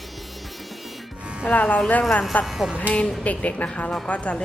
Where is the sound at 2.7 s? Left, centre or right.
Left.